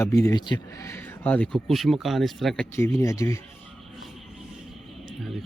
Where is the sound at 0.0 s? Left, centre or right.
Centre.